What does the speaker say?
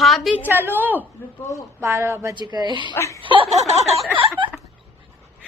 भाभी चलो, रुको, 12 बज गए।